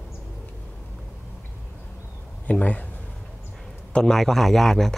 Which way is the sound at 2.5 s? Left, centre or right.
Left.